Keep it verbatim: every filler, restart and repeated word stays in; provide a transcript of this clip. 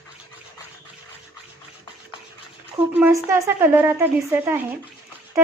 खूप मस्त असा कलर आता दिसत आहे. तर.